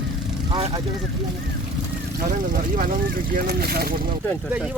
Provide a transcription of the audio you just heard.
ആ. ഈ വല ഒന്ന് കിട്ടിയാണെന്ന്. ഈ.